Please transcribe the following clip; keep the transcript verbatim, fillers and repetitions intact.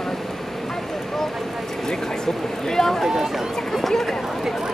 手で書いとってもいいやん。